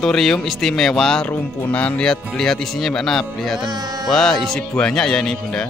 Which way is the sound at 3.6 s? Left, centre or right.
Right.